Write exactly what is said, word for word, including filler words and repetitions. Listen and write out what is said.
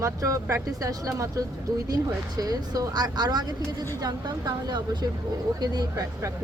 মাত্র প্র্যাকটিসে আসলাম, মাত্র দুই দিন হয়েছে। সো আরও আগে থেকে যদি জানতাম, তাহলে অবশ্যই ও- ওকে দিয়ে প্র্যাকটিস।